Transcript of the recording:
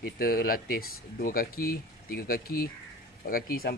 Kita latih 2 kaki, 3 kaki, 4 kaki.